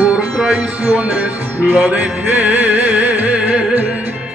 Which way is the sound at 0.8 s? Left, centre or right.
Right.